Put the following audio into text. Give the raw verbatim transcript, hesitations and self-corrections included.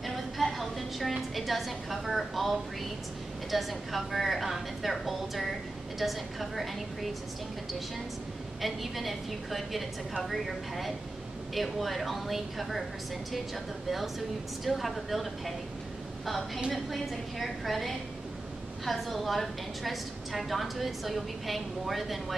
And with pet health insurance, it doesn't cover all breeds. It doesn't cover um, if they're older. It doesn't cover any pre-existing conditions. And even if you could get it to cover your pet, it would only cover a percentage of the bill, so you'd still have a bill to pay. Uh, payment plans and care credit has a lot of interest tagged onto it, so you'll be paying more than what